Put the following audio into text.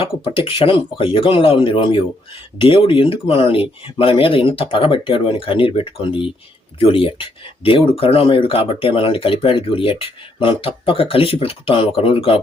నాకు ప్రతి క్షణం ఒక యుగంలా ఉంది రోమియో. దేవుడు ఎందుకు మన మీద ఇంత పగబట్టాడు అని కన్నీరు పెట్టుకుంది జూలియట్. దేవుడు కరుణామయుడు కాబట్టే మనల్ని కలిపాడు జూలియట్. మనం తప్పక కలిసి బ్రతుకుతాం ఒకరోజు.